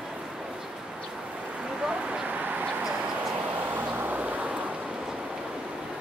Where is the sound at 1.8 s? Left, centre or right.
Centre.